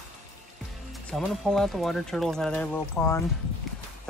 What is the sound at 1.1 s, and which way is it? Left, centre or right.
Speech, centre.